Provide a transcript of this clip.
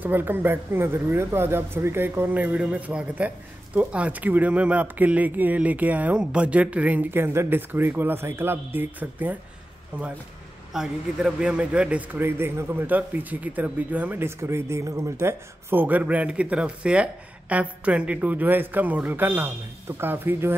तो welcome back to another video. तो आज आप सभी का एक और नए वीडियो में स्वागत है। तो आज की वीडियो में मैं आपके लेके आया हूँ बजट रेंज के अंदर डिस्क ब्रेक वाला साइकिल। आप देख सकते हैं हमारे आगे की तरफ भी हमें जो है डिस्क ब्रेक देखने को मिलता है और पीछे की तरफ भी जो है हमें डिस्क ब्रेक देखने को मिलता है। फोगर ब्रांड की तरफ से है, F22 जो है इसका मॉडल का नाम है। तो काफ़ी जो है।